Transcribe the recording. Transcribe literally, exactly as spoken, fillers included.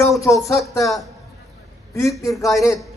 Avuç olsak da büyük bir gayret.